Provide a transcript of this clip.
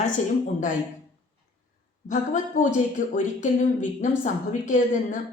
നിരാശയും ഉണ്ടായി. ഭഗവത് പൂജയ്ക്ക് ഒരിക്കലും വിഘ്നം സംഭവിക്കരുതെന്ന്.